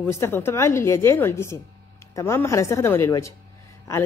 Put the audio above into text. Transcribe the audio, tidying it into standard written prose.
وبيستخدم طبعا لليدين والجسم، تمام؟ ما حنستخدمه للوجه.